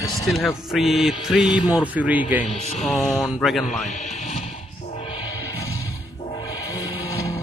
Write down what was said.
I still have three more free games on Dragonline.